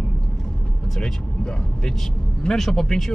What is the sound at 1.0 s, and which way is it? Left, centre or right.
Speech, centre.